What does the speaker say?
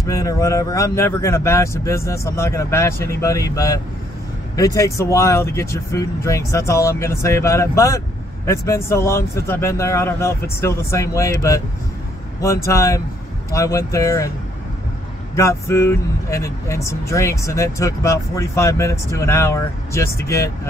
Or whatever. I'm never going to bash a business. I'm not going to bash anybody, but it takes a while to get your food and drinks. That's all I'm going to say about it. But it's been so long since I've been there. I don't know if it's still the same way, but one time I went there and got food and some drinks, and it took about 45 minutes to an hour just to get